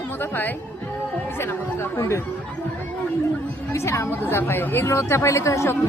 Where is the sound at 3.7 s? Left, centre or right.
Left.